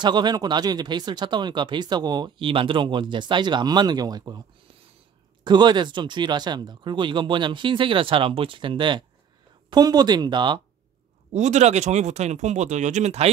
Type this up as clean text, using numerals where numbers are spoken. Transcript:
작업해놓고 나중에 이제 베이스를 찾다 보니까 베이스하고 이 만들어 놓은 건 이제 사이즈가 안 맞는 경우가 있고요. 그거에 대해서 좀 주의를 하셔야 합니다. 그리고 이건 뭐냐면 흰색이라서 잘 안 보이실 텐데 폼보드입니다. 우드락에 종이 붙어있는 폼보드. 요즘은